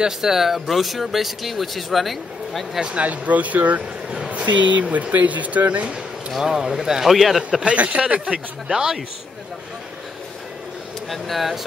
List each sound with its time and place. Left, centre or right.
0.0 s speech: centre
2.9 s speech: right
6.4 s speech: centre
7.6 s speech: right
8.3 s speech: centre
11.1 s speech: centre